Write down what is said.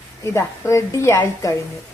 ഇതാ റെഡിയായി കഴിഞ്ഞു.